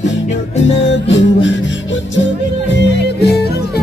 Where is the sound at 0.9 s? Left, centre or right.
Left.